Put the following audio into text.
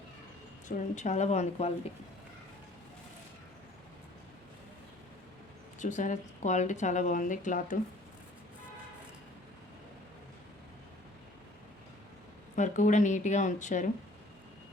చూడండి, చాలా బాగుంది క్వాలిటీ. చూసారా, క్వాలిటీ చాలా బాగుంది. క్లాత్ వర్క్ కూడా నీట్గా ఉంచారు.